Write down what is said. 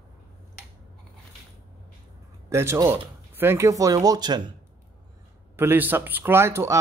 That's all. Thank you for your watching. Please subscribe to our